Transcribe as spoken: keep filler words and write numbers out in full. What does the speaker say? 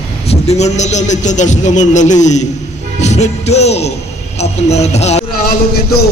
সুধীমণ্ডলী, নিত্য দর্শক মণ্ডলী, সত্য আপনার ধার আলোকিত।